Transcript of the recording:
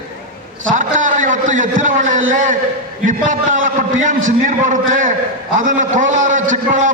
ಸರ್ಕಾರ ಇವತ್ತು ಎತ್ತಿನಹೊಳೆಯಲ್ಲಿ 24 TMC ನೀರು ಬರುತ್ತೆ. ಅದನ್ನು ಕೋಲಾರ, ಚಿಕ್ಕಬಳ್ಳಾಪುರ.